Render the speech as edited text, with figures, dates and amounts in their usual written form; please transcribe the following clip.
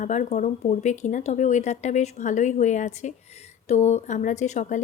আবার গরম পড়বে কিনা, তবে ওয়েদারটা বেশ ভালোই হয়ে আছে। তো আমরা যে সকালে